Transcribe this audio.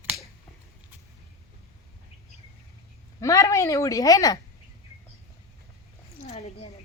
मार वहिनी उडी है ना. आले ध्यानात.